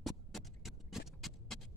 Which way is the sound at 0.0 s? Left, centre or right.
Centre.